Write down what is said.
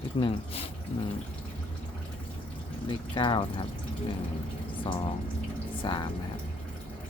เลข1 1เลข9นะครับ1 2 3นะครับ